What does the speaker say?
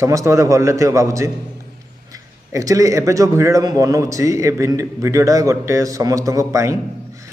ସମସ୍ତେ ବୋଧେ ଭଲରେ ଥିବ ଭାବୁଛି। ଆକ୍ଚୁଆଲି ଏବେ ଯେଉଁ ଭିଡ଼ିଓଟା ମୁଁ ବନଉଛି, ଏ ଭିଡ଼ିଓଟା ଗୋଟେ ସମସ୍ତଙ୍କ ପାଇଁ।